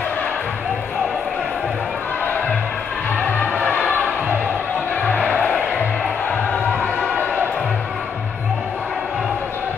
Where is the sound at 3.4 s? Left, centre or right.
Left.